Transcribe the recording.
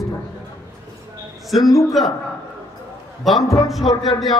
Chwng nukha Bamfront sarkar ni.